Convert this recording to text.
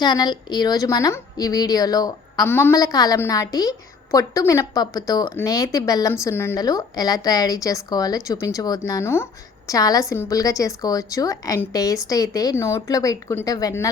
Channel. ఈరోజు మనం ఈ వీడియోలో అమ్మమ్మల కాలం నాటి పొట్టు మినప్పప్పుతో నేతి బెల్లం సున్నుండలు ఎలా తయారీ చేసుకోవాలో చూపించబోతున్నాను. చాలా సింపుల్గా చేసుకోవచ్చు అండ్ టేస్ట్ అయితే నోట్లో పెట్టుకుంటే వెన్న.